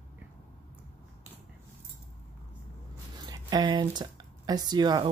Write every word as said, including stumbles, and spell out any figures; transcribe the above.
And as you are